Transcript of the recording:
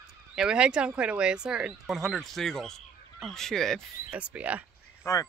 Yeah, we hiked down quite a ways. There are 100 seagulls. Oh shoot, but yeah. All right.